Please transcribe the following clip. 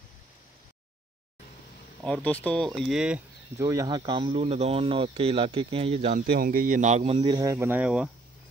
और दोस्तों ये जो यहाँ कामलू नदौन के इलाके के हैं ये जानते होंगे, ये नाग मंदिर है बनाया हुआ।